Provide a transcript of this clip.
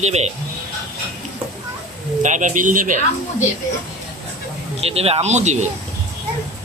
দেবে? তাইবা বিল দেবে? আম্মু দেবে। কে দেবে? আম্মু দিবে।